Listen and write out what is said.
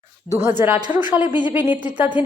2018 সালে বিজেপি নেতৃত্বাধীন।